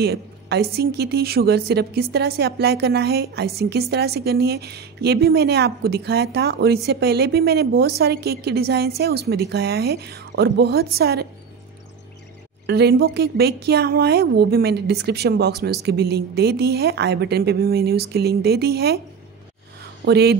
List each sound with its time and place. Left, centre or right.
0.0 s a woman's voice: right
12.6 s a woman's voice: right
20.1 s a woman's voice: right